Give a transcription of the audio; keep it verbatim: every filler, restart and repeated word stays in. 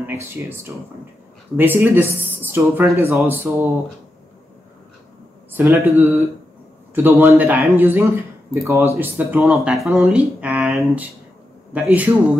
Next J S storefront. Basically, this storefront is also similar to the to the one that I am using, because it's the clone of that one only. And the issue